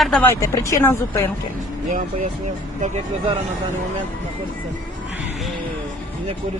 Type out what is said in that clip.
Давайте, причина зупинки. Я вам пояснив, так як ви зараз на даний момент знаходитеся, не.